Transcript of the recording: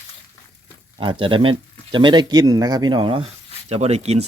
อาจจะไม่ได้กินนะครับ พี่น้องเนาะ จะบ่ได้กิน